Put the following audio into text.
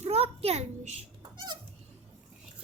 Brock gelmiş.